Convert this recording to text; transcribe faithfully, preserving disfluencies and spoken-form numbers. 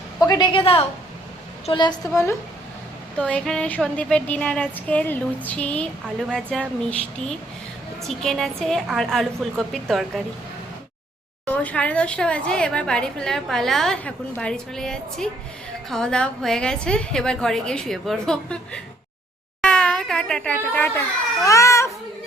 ওকে ডেকে দাও, চলে আসতে বলো। তো এখানে সন্দীপের ডিনার আজকে লুচি, আলু ভাজা, মিষ্টি, চিকেন আছে আর আলু ফুলকপির তরকারি। তো সাড়ে দশটা বাজে, এবার বাড়ি ফেরার পালা। এখন বাড়ি চলে যাচ্ছি, খাওয়া দাওয়া হয়ে গেছে, এবার ঘরে গিয়ে শুয়ে পড়বো। Tata tata tata.